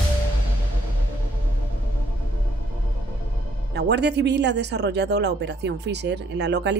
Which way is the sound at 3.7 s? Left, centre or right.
Right.